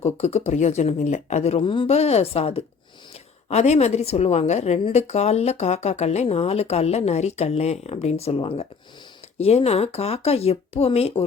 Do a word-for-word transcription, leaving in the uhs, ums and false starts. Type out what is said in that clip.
கொக்குக்கு பிரயோஜனம் இல்லை, அது ரொம்ப சாது. அதே மாதிரி சொல்லுவாங்க, ரெண்டு காலில் காக்கா கல்லன், நாலு காலில் நரி கல்லன் அப்படின்னு சொல்லுவாங்க. ஏன்னா காக்கா எப்போவுமே ஒரு